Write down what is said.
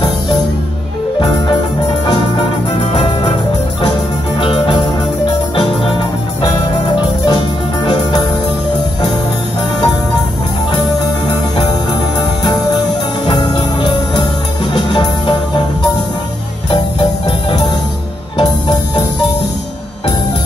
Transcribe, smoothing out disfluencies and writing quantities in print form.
(no speech)